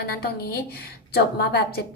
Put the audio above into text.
นั้นตรงนี้จบมาแบบเจ็บ